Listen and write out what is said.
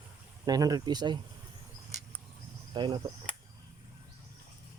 900 PSI. Tayo na to.